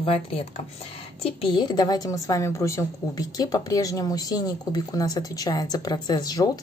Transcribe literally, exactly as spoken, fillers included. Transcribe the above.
Бывает редко. Теперь давайте мы с вами бросим кубики. По-прежнему синий кубик у нас отвечает за процесс желтый.